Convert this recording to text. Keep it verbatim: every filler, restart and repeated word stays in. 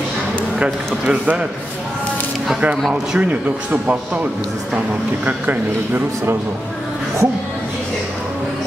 Катька подтверждает. Такая молчунья, только что болтала без остановки. Как камеру беру сразу. Хум!